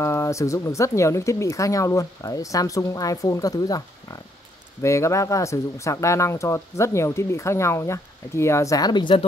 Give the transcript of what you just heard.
Sử dụng được rất nhiều những thiết bị khác nhau luôn. Đấy, Samsung, iPhone các thứ rồi. Đấy. Về các bác sử dụng sạc đa năng cho rất nhiều thiết bị khác nhau nhá. Đấy, thì giá nó bình dân thôi.